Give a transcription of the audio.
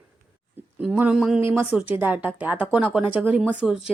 म्हणून मग मी मसूरची डाळ टाकते. आता कोणाकोणाच्या घरी मसूरची.